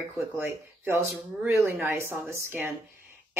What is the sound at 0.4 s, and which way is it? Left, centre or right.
A woman's voice, right.